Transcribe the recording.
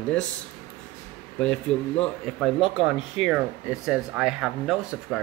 This, but if I look on here, it says I have no subscribers.